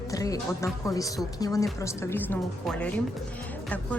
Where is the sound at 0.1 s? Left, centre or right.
Centre.